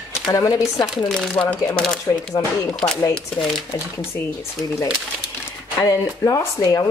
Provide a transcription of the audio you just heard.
And I'm going to be snacking on these while I'm getting my lunch ready because I'm eating quite late today. As you can see, it's really late. And then lastly, I